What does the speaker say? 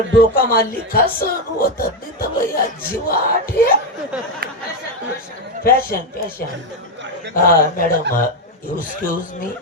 डोका मारली का सहन होत नाही तर या जीवाट. Fashion, fashion. हा madam, excuse me.